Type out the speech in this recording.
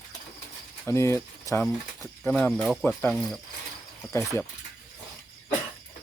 อันนี้ชามกระน้ำเดี๋ยวเอาขวดตั้งครับเอาไก่เสียบ